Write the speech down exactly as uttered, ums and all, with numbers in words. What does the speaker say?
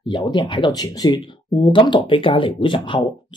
有啲人喺度傳說胡錦濤被隔離會場後。